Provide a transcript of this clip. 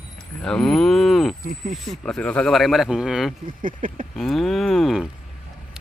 നമ്മളെ ഫിറോസൊക്കെ പറയും പോലെ.